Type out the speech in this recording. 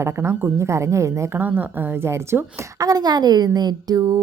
കിടക്കണം, കുഞ്ഞ് കരഞ്ഞ് എഴുന്നേക്കണമെന്ന് വിചാരിച്ചു. അങ്ങനെ ഞാൻ എഴുന്നേറ്റു.